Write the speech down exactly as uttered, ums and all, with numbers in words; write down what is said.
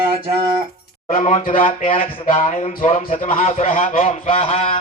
చ. బ్రహ్మోంచుదాత్తేన సదానిదం సూరం సచ మహాసురః. ఓం స్వాహ.